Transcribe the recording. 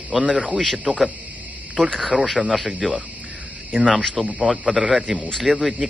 Он наверху ищет только, только хорошее в наших делах. И нам, чтобы подражать ему, следует не